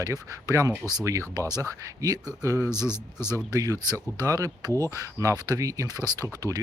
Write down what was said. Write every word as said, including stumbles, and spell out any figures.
Прямо у своїх базах і е, з- завдаються удари по нафтовій інфраструктурі.